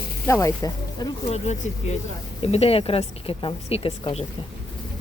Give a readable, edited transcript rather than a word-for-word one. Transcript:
Давайте. Рукола 25. І буде якраз скільки там, скільки скажете?